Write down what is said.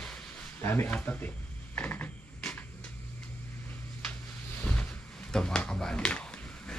Dami, apat eh. Ito mga kabady.